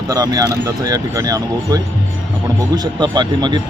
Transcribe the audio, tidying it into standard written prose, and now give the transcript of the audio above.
तर आम्ही आनंदाचा या ठिकाणी अनुभवतोय. आपण बघू शकता पाठीमागे.